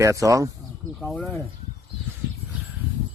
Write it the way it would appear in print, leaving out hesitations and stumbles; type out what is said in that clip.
82 คือเก่าเลย